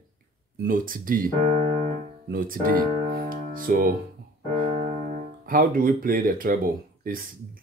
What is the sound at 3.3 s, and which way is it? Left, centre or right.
Music, right.